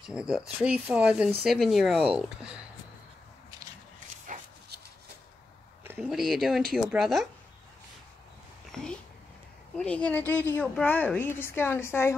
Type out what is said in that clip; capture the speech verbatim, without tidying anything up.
So we've got three, five and seven year old. And what are you doing to your brother? Hey? What are you going to do to your bro? Are you just going to say